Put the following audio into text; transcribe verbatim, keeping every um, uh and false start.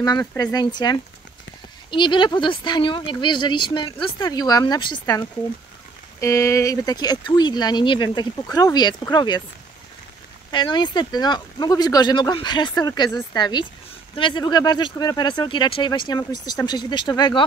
Mamy w prezencie. I niewiele po dostaniu, jak wyjeżdżaliśmy, zostawiłam na przystanku yy, jakby takie etui dla niej, nie wiem, taki pokrowiec, pokrowiec. No niestety, no mogło być gorzej, mogłam parasolkę zostawić. Natomiast ja w ogóle bardzo rzadko biorę parasolki, raczej właśnie mam jakiegoś coś tam przeciwdeszczowego.